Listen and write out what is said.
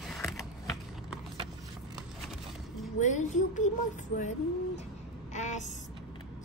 Will you be my friend? Asked.